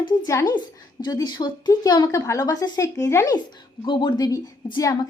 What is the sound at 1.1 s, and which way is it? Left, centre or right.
Speech, left.